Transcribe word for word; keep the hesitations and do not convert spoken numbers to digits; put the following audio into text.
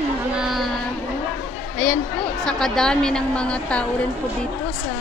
Mga, ayan po, sa kadami ng mga tao rin po dito sa